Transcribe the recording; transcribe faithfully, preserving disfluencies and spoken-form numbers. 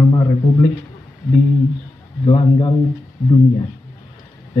Nama Republik di gelanggang dunia.